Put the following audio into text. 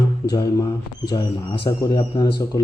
জয় মা, জয় মা। আশা করি আপনারা সকলে।